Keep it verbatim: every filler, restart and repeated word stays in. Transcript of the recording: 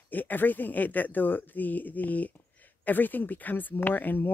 Everything, the, the, the, the, everything becomes more and more.